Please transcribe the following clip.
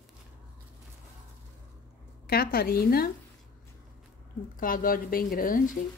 Catarina, um cladódio bem grande.